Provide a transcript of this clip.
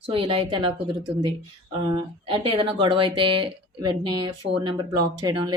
So, ఇలా అయితే ఎలా కుదురుతుంది? అంటే ఏదైనా గొడవ అయితే వెంటనే phone number block చేయడం.